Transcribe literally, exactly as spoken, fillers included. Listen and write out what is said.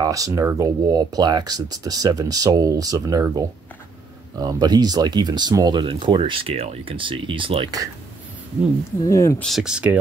Nurgle wall plaques. It's the Seven Souls of Nurgle. Um, but he's like even smaller than quarter scale. You can see he's like mm, six scale.